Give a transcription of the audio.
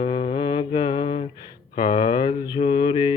কাজ ঝরে।